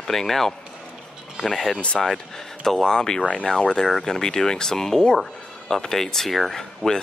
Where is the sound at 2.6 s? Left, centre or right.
Centre.